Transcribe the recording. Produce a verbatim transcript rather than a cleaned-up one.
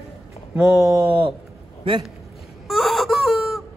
もうね。